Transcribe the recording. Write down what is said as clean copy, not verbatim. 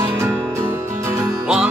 One.